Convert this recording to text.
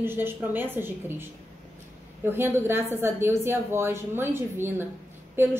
Das promessas de Cristo. Eu rendo graças a Deus e a vós, Mãe Divina, pelo